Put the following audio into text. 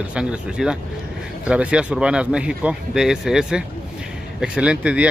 Sangre Suicida, Travesías Urbanas México, DSS. Excelente día.